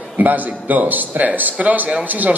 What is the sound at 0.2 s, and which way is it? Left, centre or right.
A man's voice, right.